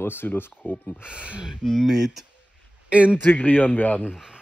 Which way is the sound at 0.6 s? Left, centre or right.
Left.